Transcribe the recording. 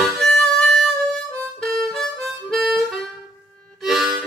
(no speech)